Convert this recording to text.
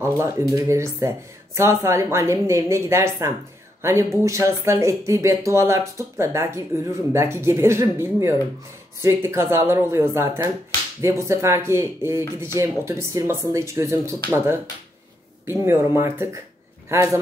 Allah ömür verirse. Sağ salim annemin evine gidersem. Hani bu şahısların ettiği beddualar tutup da belki ölürüm, belki geberirim, bilmiyorum. Sürekli kazalar oluyor zaten. Ve bu seferki gideceğim otobüs firmasında hiç gözüm tutmadı. Bilmiyorum artık. Her zaman.